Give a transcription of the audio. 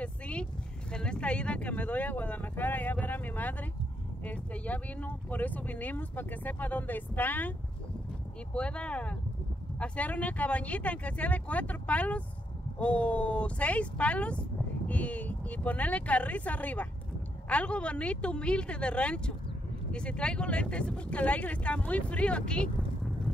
Sí, en esta ida que me doy a Guadalajara ya a ver a mi madre, ya vino, por eso vinimos, para que sepa dónde está y pueda hacer una cabañita, aunque sea de 4 palos o 6 palos, y ponerle carrizo arriba. Algo bonito, humilde de rancho. Y si traigo lentes es porque el aire está muy frío aquí.